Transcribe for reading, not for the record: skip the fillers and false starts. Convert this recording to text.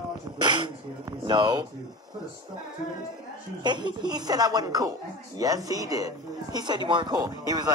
No. He said I wasn't cool. Yes, he did. He said you weren't cool. He was like,